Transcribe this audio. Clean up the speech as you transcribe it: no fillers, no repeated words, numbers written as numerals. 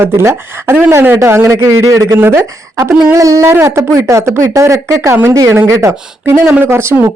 ആവത്തില്ല. അതുകൊണ്ടാണ് കേട്ടോ അങ്ങനെയൊക്കെ വീഡിയോ എടുക്കുന്നത്. അപ്പം നിങ്ങളെല്ലാവരും അത്തപ്പൂ ഇട്ടോ? അത്തപ്പൂ ഇട്ടവരൊക്കെ കമന്റ് ചെയ്യണം കേട്ടോ. പിന്നെ നമ്മൾ കുറച്ച്